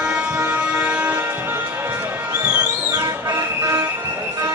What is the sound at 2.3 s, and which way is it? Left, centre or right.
Music, right.